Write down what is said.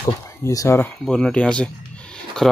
ये सारा बोनट यहाँ से खराब।